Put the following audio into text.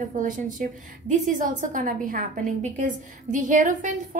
Relationship, this is also gonna be happening because the Hierophant.